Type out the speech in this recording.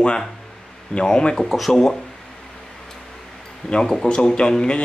Ha, nhổ mấy cục cao su á, nhổ cục cao su cho cái.